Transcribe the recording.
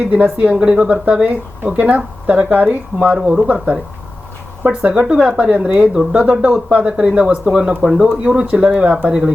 ದಿನಸಿ ಅಂಗಡಿಗಳು ಬರ್ತವೆ, ಓಕೆನಾ? ತರಕಾರಿ ಮಾರುವವರು ಬರ್ತಾರೆ. ಬಟ್ ಸಗಟು ವ್ಯಾಪಾರಿ ಅಂದರೆ ದೊಡ್ಡ ದೊಡ್ಡ ಉತ್ಪಾದಕರಿಂದ ವಸ್ತುಗಳನ್ನು ಕೊಂಡು ಇವರು ಚಿಲ್ಲರೆ ವ್ಯಾಪಾರಿಗಳಿಗೆ.